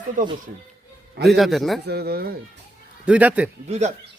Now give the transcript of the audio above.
তো অবশ্যই। দুই দাঁতের না? দুই দাঁতের? দুই দাঁত।